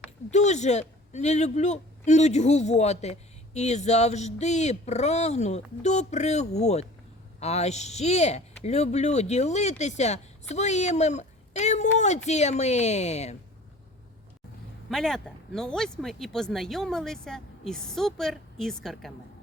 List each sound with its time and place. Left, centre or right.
0.3 s speech: left
14.8 s speech: centre